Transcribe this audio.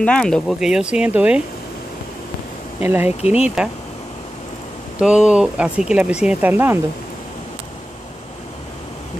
Andando, porque yo siento, ¿ves? En las esquinitas, todo así que la piscina está andando.